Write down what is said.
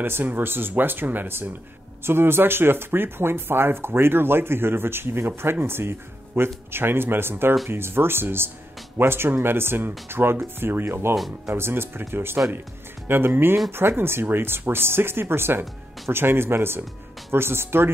Medicine versus Western medicine. So there was actually a 3.5 greater likelihood of achieving a pregnancy with Chinese medicine therapies versus Western medicine drug theory alone. That was in this particular study. Now, the mean pregnancy rates were 60% for Chinese medicine versus